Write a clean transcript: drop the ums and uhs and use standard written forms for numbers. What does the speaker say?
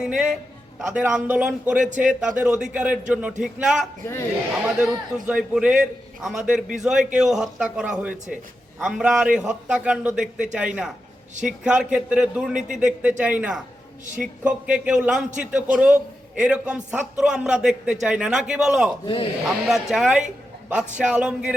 দিনে তাদের আন্দোলন করেছে তাদের অধিকারের জন্য, ঠিক না? আমাদের উত্তর জয়পুরের আমাদের বিজয়কেও হত্যা করা হয়েছে। আমরা আর এই হত্যাকাণ্ড দেখতে চাই না, শিক্ষার ক্ষেত্রে দুর্নীতি দেখতে চাই না, শিক্ষককে কেউ লাঞ্ছিত করুক এরকম ছাত্র আমরা দেখতে চাই না, নাকি বলো? আমরা চাই বাদশাহ আলমগীর।